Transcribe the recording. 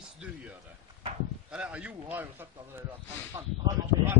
Hvis du gjør det. Ja, Jo har jo sagt allerede at han.